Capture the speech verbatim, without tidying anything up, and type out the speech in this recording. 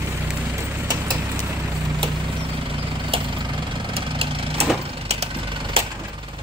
(no speech)